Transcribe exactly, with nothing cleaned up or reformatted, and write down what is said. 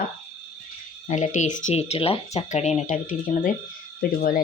നല്ല ടേസ്റ്റി ആയിട്ടുള്ള ചക്കടയാണ് കേട്ടോ കിട്ടിയിരിക്കുന്നത്. അപ്പോൾ ഇതുപോലെ.